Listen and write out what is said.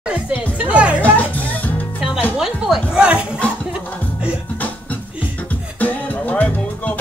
Unison, too. Right. Sounds like one voice. Right. All right, when we go.